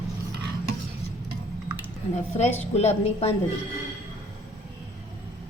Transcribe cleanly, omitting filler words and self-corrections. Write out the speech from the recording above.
અને ફ્રેશ ગુલાબની પાંદડી.